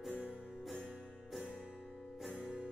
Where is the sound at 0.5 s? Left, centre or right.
Centre.